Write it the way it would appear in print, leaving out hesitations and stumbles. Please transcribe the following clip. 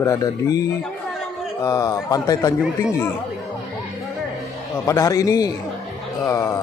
Berada di Pantai Tanjung Tinggi. Pada hari ini.